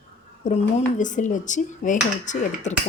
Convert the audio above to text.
ஒரு 3 விசில் வச்சு வேக வச்சு எடுத்துருக்கேன்.